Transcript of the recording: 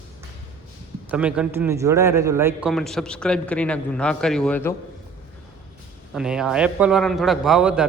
તમે કન્ટિન્યુ જોડાયા રહેજો. Like, comment, subscribe કરી નાખજો ના કર્યું હોય તો. અને આ એપલવાળાને થોડાક ભાવ વધારે.